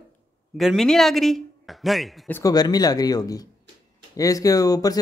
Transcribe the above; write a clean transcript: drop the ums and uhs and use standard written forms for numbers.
गर्मी नहीं लग रही? नहीं। इसको गर्मी लग रही होगी, ये इसके ऊपर से।